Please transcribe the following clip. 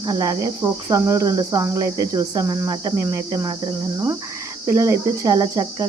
అలాగే ఫోక్ సాంగ్లు 2 సాంగ్లు అయితే చూసామన్నమాట మేమైతే మాత్రంగాను. పిల్లలైతే చాలా చక్కగా.